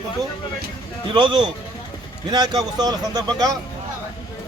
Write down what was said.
ఈరోజు వినాయక ఉత్సవాల సందర్భంగా.